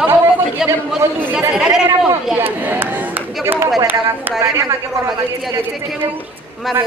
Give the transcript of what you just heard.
Gũkũkinyia mũthuri ndaceragira mũmbia. Ngĩkũngwendaga kuga arĩa mangĩkorwo magĩtia gĩtĩ kĩu.